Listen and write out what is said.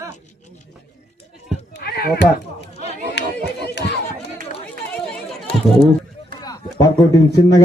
Super. పార్కో team చిన్నగా.